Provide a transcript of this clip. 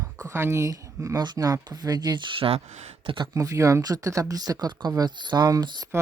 Kochani, można powiedzieć, że tak jak mówiłem, że te tablice korkowe są.